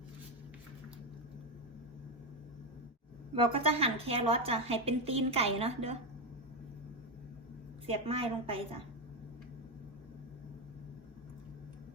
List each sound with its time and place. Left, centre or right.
3.3 s a woman's voice: centre
7.9 s a woman's voice: centre